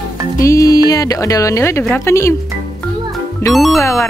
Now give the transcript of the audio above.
Iya, ada ondel-ondel ada berapa nih, Im? Dua.